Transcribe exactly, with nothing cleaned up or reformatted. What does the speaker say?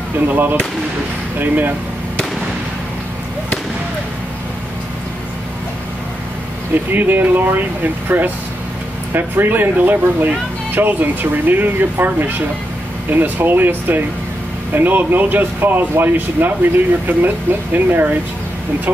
In the love of Jesus. Amen. If you then, Lori and Chris, have freely and deliberately chosen to renew your partnership in this holy estate, and know of no just cause why you should not renew your commitment in marriage in